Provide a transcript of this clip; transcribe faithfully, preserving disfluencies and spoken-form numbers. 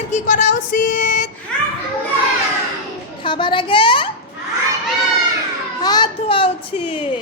কি করা উচিত? খাবার আগে হাত ধোয়া উচিত।